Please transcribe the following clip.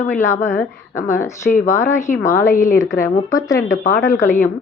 இல்லாமல் நம்ம ஸ்ரீ வாராகி மாலையில் இருக்கிற 32 பாடல்களையும்.